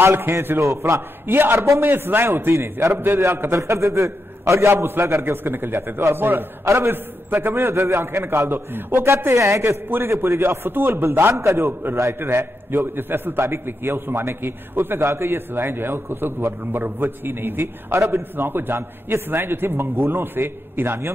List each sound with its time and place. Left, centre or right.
0.0 s a man's voice: right
0.6 s a man's voice: right
1.2 s a man's voice: right
2.9 s a man's voice: right
7.5 s a man's voice: right
12.1 s a man's voice: right